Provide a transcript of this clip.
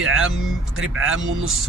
عام تقريبا عام ونص.